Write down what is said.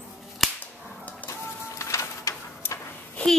He.